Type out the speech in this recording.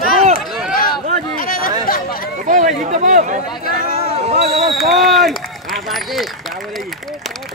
दबाओ।